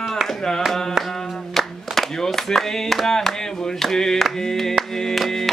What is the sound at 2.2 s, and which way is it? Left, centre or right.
Speech, centre.